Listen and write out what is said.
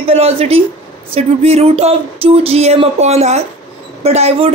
Velocity, so it would be root of 2gm upon r, but I would